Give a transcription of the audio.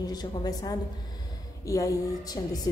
Já tinha conversado e aí tinha descido.